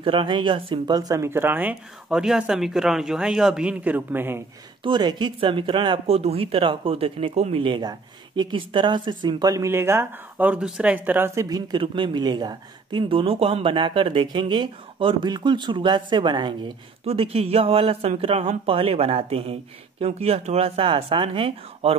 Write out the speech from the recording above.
समीकरण है यह सिंपल समीकरण है और यह समीकरण जो है यह भिन्न के रूप में है। तो रैखिक समीकरण आपको दो ही तरह को देखने को मिलेगा, एक इस तरह से सिंपल मिलेगा और दूसरा इस तरह से भिन्न के रूप में मिलेगा। तो इन दोनों को हम बनाकर देखेंगे और बिल्कुल शुरुआत से बनाएंगे। तो देखिए यह वाला समीकरण हम पहले बनाते हैं क्योंकि यह थोड़ा सा आसान है और।